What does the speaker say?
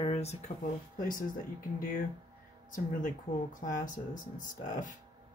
There's a couple of places that you can do some really cool classes and stuff.